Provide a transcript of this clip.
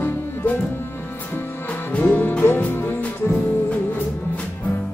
We can be true.